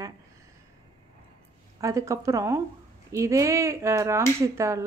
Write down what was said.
அதுக்கப்புறம் இதே ராம் சீதாவில்.